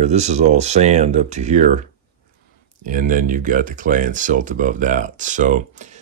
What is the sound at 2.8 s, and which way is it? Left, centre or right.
Speech, right.